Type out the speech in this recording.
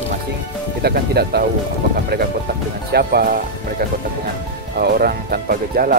Masing-masing kita kan tidak tahu apakah mereka kontak dengan siapa, mereka kontak dengan orang tanpa gejala.